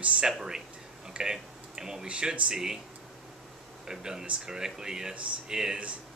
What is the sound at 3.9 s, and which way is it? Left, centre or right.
Speech, centre.